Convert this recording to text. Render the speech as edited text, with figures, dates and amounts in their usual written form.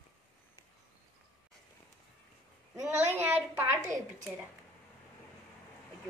നിങ്ങളെ ഞാൻ ഒരു പാട്ട് കേൾപ്പിച്ചു തരാം.